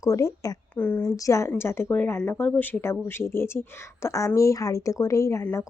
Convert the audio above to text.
করে যাতে করে রান্না করব সেটা বসিয়ে দিয়েছি। তো আমি এই হাঁড়িতে করেই রান্না।